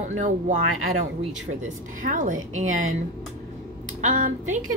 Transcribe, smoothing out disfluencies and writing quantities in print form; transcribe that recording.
Don't know why I don't reach for this palette, and I'm thinking